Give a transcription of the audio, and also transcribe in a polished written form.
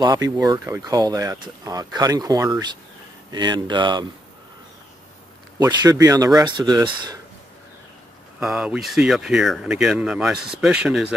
Sloppy work. I would call that cutting corners. And what should be on the rest of this we see up here. And again, my suspicion is